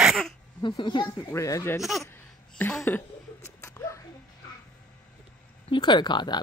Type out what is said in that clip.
Yeah, Jetty. You could have caught that.